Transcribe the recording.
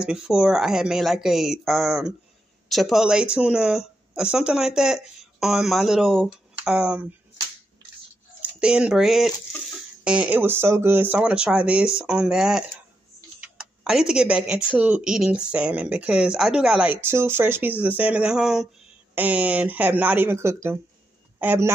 Before I had made like a chipotle tuna or something like that on my little thin bread, and it was so good. So I want to try this on that. I need to get back into eating salmon because I do got like 2 fresh pieces of salmon at home and have not even cooked them. I have not.